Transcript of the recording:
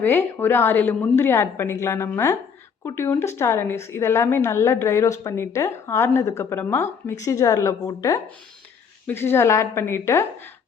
ஒரு 6-7 முந்திரி ஆட் பண்ணிக்கலாம் நம்ம. குட்டியூண்டு ஸ்டார் அனீஸ் இதெல்லாமே நல்லா ட்ரை ரோஸ்ட் பண்ணிவிட்டு ஆறுனதுக்கப்புறமா மிக்ஸி ஜாரில் போட்டு மிக்ஸி ஜாரில் ஆட் பண்ணிவிட்டு.